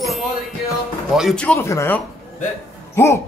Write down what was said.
도와드릴게요. 와, 이거 찍어도 되나요? 네. 어!